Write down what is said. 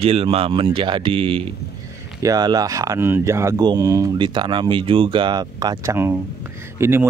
Menjelma menjadi ya lahan jagung, ditanami juga kacang. Ini.